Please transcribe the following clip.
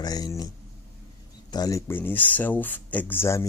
Ẹni tá a lè pè ní self examination.